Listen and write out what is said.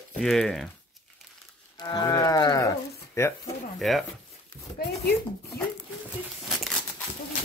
Yeah. Ah. Yep. Hold on. Yep. Babe, you just.